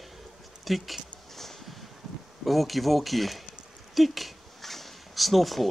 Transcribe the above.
Tick. Walkie Walkie. Tick. Snowfall.